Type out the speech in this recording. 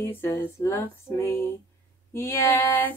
Jesus loves me. Yes.